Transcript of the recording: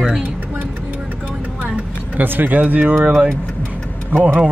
Me when we were going left. That's because you were like going over.